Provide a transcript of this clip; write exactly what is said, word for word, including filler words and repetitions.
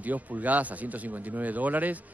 Veintidós pulgadas a ciento cincuenta y nueve dólares.